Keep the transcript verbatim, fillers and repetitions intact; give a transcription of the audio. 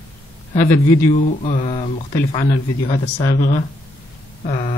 هذا الفيديو مختلف عن الفيديوهات السابقة.